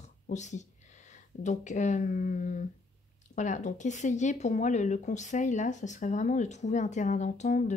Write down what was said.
aussi. Donc, voilà, donc essayez, pour moi, le conseil là, ce serait vraiment de trouver un terrain d'entente,